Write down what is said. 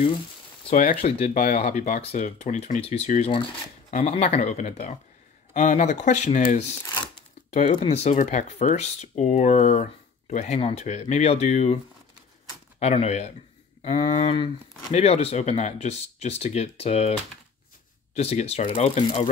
So I actually did buy a hobby box of 2022 Series 1. I'm not going to open it though. Now the question is, do I open the silver pack first or do I hang on to it? Maybe I'll do, I don't know yet. Maybe I'll just open that just to get started. I'll